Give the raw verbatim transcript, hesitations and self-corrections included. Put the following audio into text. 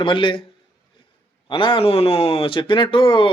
మళ్ళీ. అన్నా, నువ్వు నువ్వు చెప్పినట్టు.